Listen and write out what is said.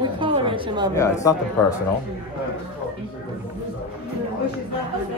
We tolerate you, Yeah, it's nothing personal.